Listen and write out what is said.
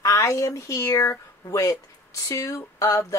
I am here with two of the